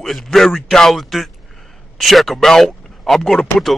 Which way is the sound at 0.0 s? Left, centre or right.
Centre.